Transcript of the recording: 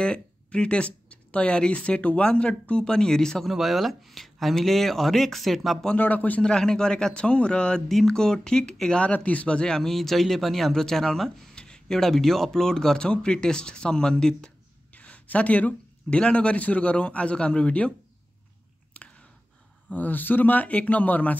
प्रिटेस्ट तयारी सेट 1 र 2 पनि हेरिसक्नुभयो होला। हामीले हरेक सेटमा 15वटा क्वेसन राख्ने गरेका छौँ र दिनको ठिक 11:30 बजे हामी जहिले पनि हाम्रो च्यानलमा एउटा भिडियो अपलोड गर्छौँ प्रिटेस्ट सम्बन्धित। साथीहरू, ढिला नगरी सुरु गरौँ आजको हाम्रो भिडियो। सुरुमा 1 नम्बरमा।